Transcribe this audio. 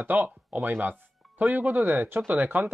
と思います。ということで、ちょっとね、簡単